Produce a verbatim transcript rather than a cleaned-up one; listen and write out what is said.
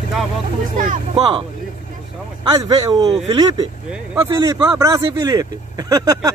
Que dá uma volta comigo hoje. Qual? Ah, o Felipe? Ô Felipe, um abraço, hein, Felipe?